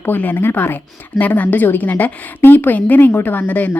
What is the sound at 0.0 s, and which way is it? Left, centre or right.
A woman's voice, left.